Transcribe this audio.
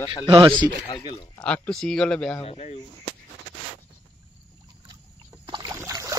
আগটো ছিগি গ'লে বেয়া হ'ব।